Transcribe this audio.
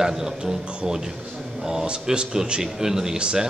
Tárgyaltunk, hogy az összköltség önrésze.